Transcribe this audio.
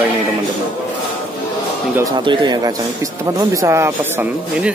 Ini teman-teman. Tinggal satu itu ya kacang. Teman-teman bisa pesan. Ini.